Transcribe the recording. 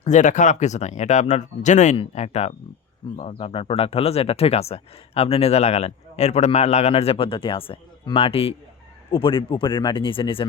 যে এটা খারাপ কিছু নয়, এটা আপনার জেনুইন একটা আপনার প্রোডাক্ট হলো যে এটা ঠিক আছে, আপনি নিজে লাগালেন। এরপরে লাগানোর যে পদ্ধতি আছে, মাটি উপরের মাটি নিচে, নিচের।